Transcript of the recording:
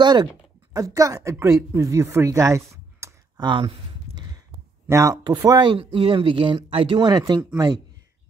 I've got a great review for you guys. Now, before I even begin, I do want to thank my